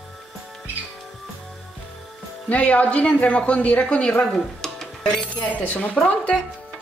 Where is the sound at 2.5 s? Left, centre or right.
Left.